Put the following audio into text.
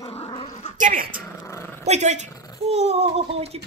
Give me it. Wait, wait. Oh, you.